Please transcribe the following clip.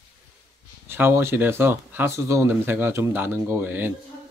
샤워실에서 하수도 냄새가 좀 나는 거 외엔.